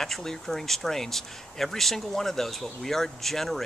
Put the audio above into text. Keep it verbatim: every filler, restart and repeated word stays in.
Naturally occurring strains, every single one of those, what we are generating.